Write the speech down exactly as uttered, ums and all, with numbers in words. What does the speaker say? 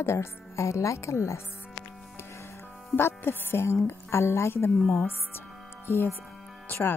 Others I like less. But the thing I like the most is travel.